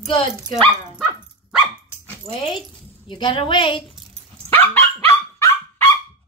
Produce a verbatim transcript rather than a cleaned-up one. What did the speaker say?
Good girl. Wait. You gotta wait.